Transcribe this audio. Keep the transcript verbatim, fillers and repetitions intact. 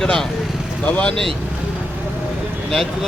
ఇక్కడ భవానీ న్యాచురల్.